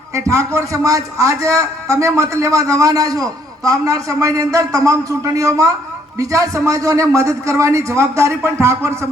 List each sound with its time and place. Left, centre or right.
0.1 s a man's voice: right